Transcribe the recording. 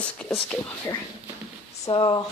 Let's get off here. So.